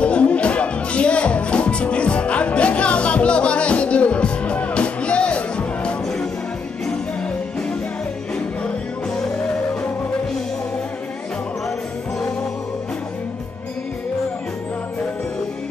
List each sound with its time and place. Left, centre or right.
0.0 s music: left
8.6 s music: centre